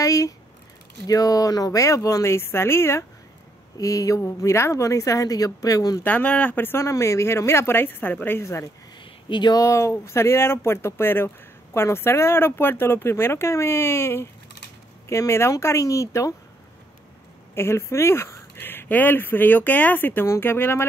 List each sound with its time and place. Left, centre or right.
0.0 s speech: left
3.7 s speech: left
6.0 s speech: centre
8.4 s speech: left
9.0 s a sound: left
9.5 s speech: left
17.6 s speech: left